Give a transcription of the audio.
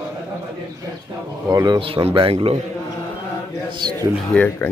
Followers from Bangalore still here.